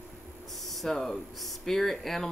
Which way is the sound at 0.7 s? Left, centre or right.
Centre.